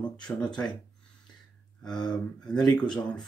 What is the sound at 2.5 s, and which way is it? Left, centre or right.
Speech, centre.